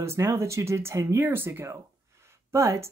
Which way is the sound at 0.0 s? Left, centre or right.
Right.